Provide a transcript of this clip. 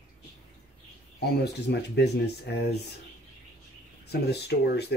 Almost as much business as some of the stores that